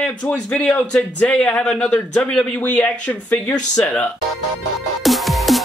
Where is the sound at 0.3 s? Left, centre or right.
Centre.